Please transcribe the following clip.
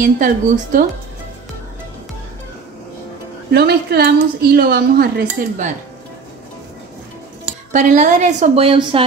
Pimienta al gusto. Lo mezclamos y lo vamos a reservar. Para el aderezo voy a usar